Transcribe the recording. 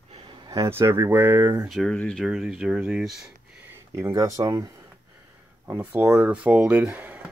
Hats everywhere, jerseys, jerseys, jerseys. Even got some on the floor that are folded.